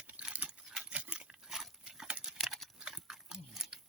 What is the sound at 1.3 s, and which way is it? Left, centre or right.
Pig, centre.